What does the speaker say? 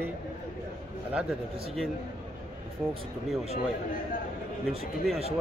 العدد في السجن فوق 600 وشوية، من 600 وشوية.